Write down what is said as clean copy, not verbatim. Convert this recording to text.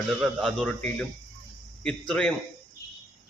Federal അതോറിറ്റിയിലും ഇത്രയും.